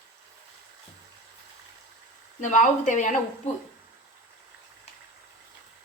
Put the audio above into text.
இந்த மாவுக்கு தேவையான உப்பு.